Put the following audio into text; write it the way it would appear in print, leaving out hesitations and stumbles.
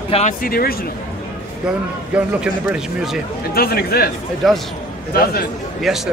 Can I see the original? Go and look in the British Museum. It doesn't exist. It does. It doesn't. Yes, there.